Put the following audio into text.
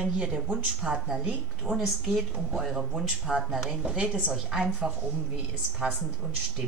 Wenn hier der Wunschpartner liegt und es geht um eure Wunschpartnerin, dreht es euch einfach um, wie es passend und stimmig.